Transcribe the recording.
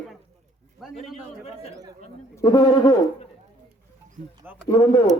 ಇದುವರೆಗೂ ಈ ಒಂದು.